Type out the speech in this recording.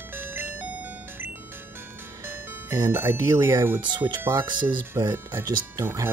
And ideally I would switch boxes, but I just don't have